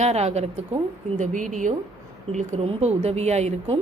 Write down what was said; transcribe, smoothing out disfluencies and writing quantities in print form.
தயாராகிறதுக்கும் இந்த வீடியோ உங்களுக்கு ரொம்ப உதவியாக இருக்கும்.